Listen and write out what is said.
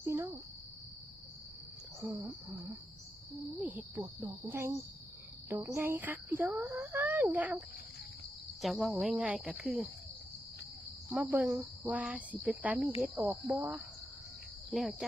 พี่น้อง หอมหอม อุ้ย เห็ดปวกดอกใหญ่ ดอกใหญ่คักพี่น้อง งาม จะเว้าง่ายๆ ก็คือ มาเบิ่งว่าสิเป็นตามีเห็ดออกบ่ แล้วจะ